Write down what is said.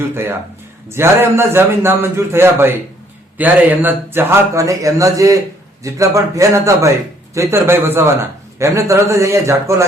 થયા. જ્યારે એમના જામીન નામંજૂર થયા ભાઈ, ત્યારે એમના ચાહક અને એમના જે જેટલા પણ ફેન હતા ભાઈ ચૈતરભાઈ વસાવાના, એમને તરત જ અહીંયા ઝાટકો.